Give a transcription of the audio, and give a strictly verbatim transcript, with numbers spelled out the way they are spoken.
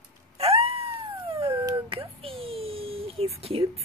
Oh, Goofy. He's cute.